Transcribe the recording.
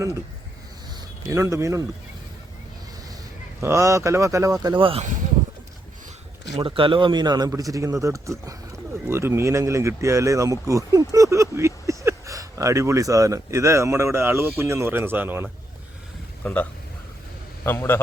മീനുണ്ട്, മീനുണ്ട്, മീനുണ്ട്. ആ കലവ, കലവ, കലവ. നമ്മുടെ കലവ മീനാണ് പിടിച്ചിരിക്കുന്നത്. അടുത്ത് ഒരു മീനെങ്കിലും കിട്ടിയാലേ നമുക്ക് അടിപൊളി സാധനം. ഇത് നമ്മുടെ ഇവിടെ അളുവ കുഞ്ഞെന്ന് പറയുന്ന സാധനമാണ്. കണ്ട നമ്മുടെ.